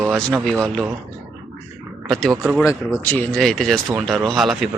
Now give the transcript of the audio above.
అజ్నబీ వాళ్ళు ప్రతి ఒక్కరు కూడా ఇక్కడికి వచ్చి ఎంజాయ్ అయితే చేస్తూ ఉంటారు. All of.